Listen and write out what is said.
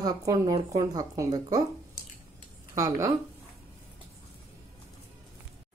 ಹಾಕ್ಕೊಂಡು ನೋಡ್ಕೊಂಡು ಹಾಕ್ಕೊಬೇಕು ಹಾಲು.